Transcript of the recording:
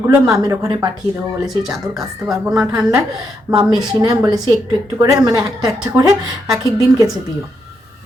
মামের ওখানে পাঠিয়ে দেবো বলেছি, চাদর কাচতে পারবো না ঠান্ডায়। মাম মেশিনে বলেছি একটু একটু করে, মানে একটা একটা করে এক এক দিন কেচে দিও।